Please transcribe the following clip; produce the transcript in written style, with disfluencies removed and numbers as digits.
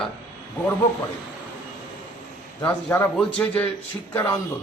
গর্ব করে, যারা বলছে যে শিক্ষার আন্দোলন।